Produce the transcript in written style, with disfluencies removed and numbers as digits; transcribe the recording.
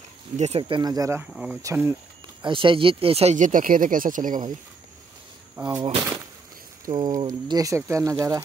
देख सकते हैं नज़ारा। और छन ऐसा ही जीत का खेत है, कैसा चलेगा भाई। और तो देख सकते हैं नज़ारा।